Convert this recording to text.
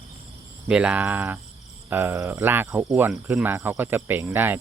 เวลา รากเขาอ้วนขึ้นมาเขาก็จะเป่งได้